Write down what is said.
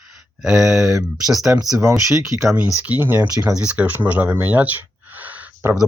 Przestępcy Wąsik i Kamiński, nie wiem, czy ich nazwiska już można wymieniać.